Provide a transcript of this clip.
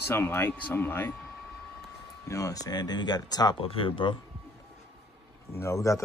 Some light, some light. You know what I'm saying? Then we got the top up here, bro. You know, we got the